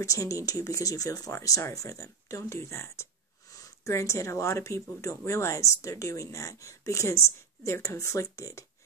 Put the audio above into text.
Pretending to because you feel sorry for them. Don't do that. Granted, a lot of people don't realize they're doing that because they're conflicted.